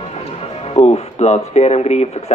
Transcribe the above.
Auf Platz 4 im Greif.